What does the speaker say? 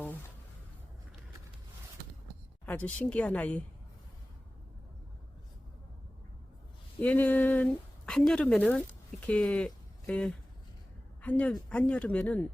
아주 신기한 아이. 얘는 한여름에는 이렇게, 한여름에는.